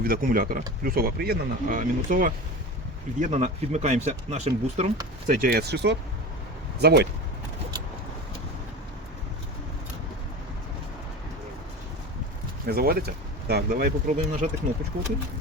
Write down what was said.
Від акумулятора. Плюсова приєднана, а мінусова під'єднана. Підмикаємося нашим бустером. Це JS600. Заводь. Не заводиться? Так, давай попробуємо нажати кнопочку тут.